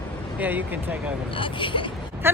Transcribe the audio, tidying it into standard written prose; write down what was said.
Yeah, you can take over.